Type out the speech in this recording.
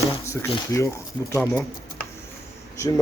Sıkıntı yok. Bu tamam. Şimdi